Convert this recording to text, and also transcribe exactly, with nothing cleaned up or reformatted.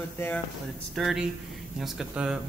There, but it's dirty. You just got the